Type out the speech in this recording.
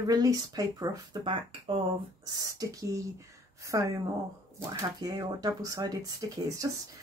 Release paper off the back of sticky foam or what have you, or double-sided stickies. Just